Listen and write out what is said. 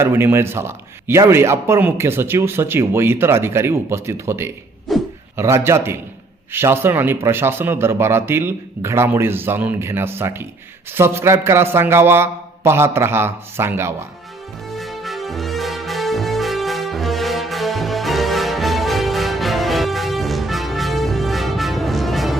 विनिमय झाला. यावेळी अप्पर मुख्य सचिव, सचिव व इतर अधिकारी उपस्थित होते. राज्यातील शासन आणि प्रशासन दरबारातील घडामोडी जाणून घेण्यासाठी सबस्क्राईब करा सांगावा, पाहत रहा सांगावा.